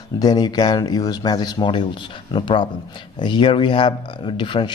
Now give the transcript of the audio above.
Then you can use Magisk modules, no problem. Here we have different.